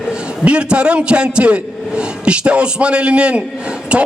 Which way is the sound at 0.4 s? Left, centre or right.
Right.